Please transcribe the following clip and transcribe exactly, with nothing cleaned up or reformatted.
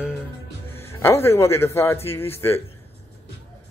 I was thinking about getting the Fire T V stick.